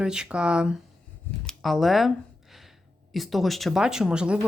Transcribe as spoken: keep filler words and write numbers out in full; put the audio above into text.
Але із того, що бачу, можливо,